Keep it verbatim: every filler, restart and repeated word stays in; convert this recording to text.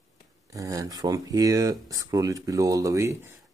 And from here scroll it below all the way.